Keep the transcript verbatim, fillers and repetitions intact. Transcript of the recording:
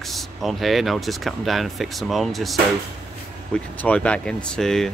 On here, and I'll just cut them down and fix them on just so we can tie back into.